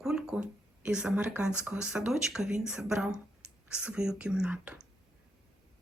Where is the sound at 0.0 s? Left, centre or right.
Centre.